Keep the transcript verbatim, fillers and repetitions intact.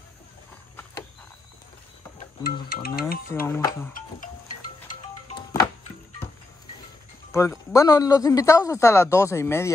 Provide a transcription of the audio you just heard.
Vamos a poner este y vamos a... Porque, bueno, los invitados hasta las doce y media.